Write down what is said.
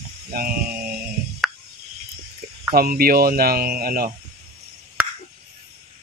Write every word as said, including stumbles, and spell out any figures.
Ng kambyo ng ano.